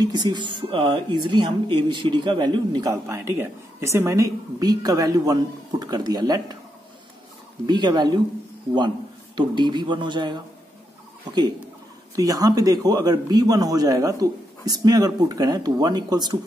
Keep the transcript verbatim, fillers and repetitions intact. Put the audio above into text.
किसी इजीली हम A B C D का वैल्यू निकाल पाए, ठीक है। जैसे मैंने बी का value one put कर दिया, लेट बी का वैल्यू वन, तो डी भी वन हो जाएगा, ओके। तो यहां पे देखो अगर बी वन हो जाएगा तो इसमें अगर पुट करें तो one equals to.